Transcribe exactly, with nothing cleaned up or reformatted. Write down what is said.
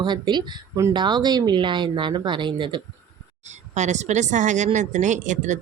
സമൂഹത്തിൽ ഉണ്ടാവുകയുമില്ല എന്നാണ് പറയുന്നത്. പരസ്പര സഹകരണത്തിന് എത്ര.